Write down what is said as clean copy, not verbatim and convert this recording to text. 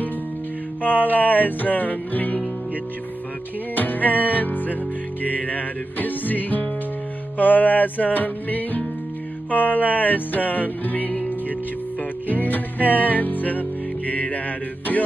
All eyes on me. Get your fucking hands up. Get out of your seat. All eyes on me. All eyes on me. Get your fucking hands up. Get out of your